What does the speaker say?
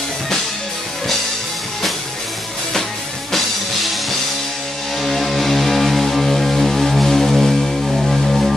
(no speech)